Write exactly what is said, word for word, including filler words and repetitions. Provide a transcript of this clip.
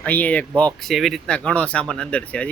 અહીંયા એક બોક્સ છે. એવી રીતના ઘણો સામાન અંદર છે. હજી.